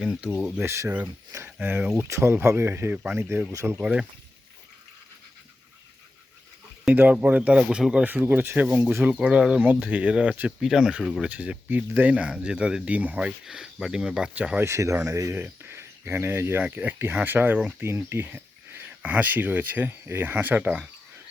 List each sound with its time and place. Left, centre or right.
0.0 s speech: centre
0.6 s speech: right
1.6 s speech: right
2.0 s speech: right
3.5 s speech: right
6.9 s speech: right
8.0 s speech: right
10.6 s speech: centre
14.6 s speech: right
15.4 s speech: right